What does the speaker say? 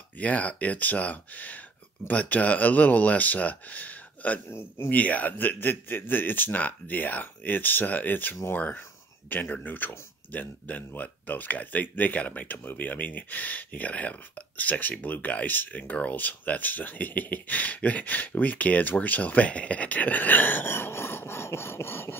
Yeah, it's, but a little less, yeah, it's not, yeah, it's more gender neutral than what those guys, they got to make the movie. I mean, you got to have sexy blue guys and girls. That's, we kids, we're so bad.